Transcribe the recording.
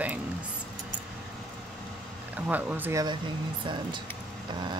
Things. What was the other thing he said?